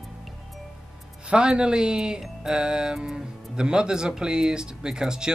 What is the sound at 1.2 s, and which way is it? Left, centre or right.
Speech, centre.